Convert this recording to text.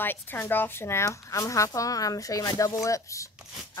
Lights turned off, so now I'm gonna hop on. I'm gonna show you my double whips.